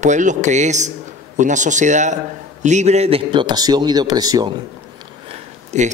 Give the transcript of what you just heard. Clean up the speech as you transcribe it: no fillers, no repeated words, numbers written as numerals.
Pueblos que es una sociedad libre de explotación y de opresión.